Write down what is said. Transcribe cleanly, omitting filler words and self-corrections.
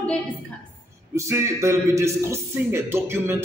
They discuss? You see, they'll be discussing a document.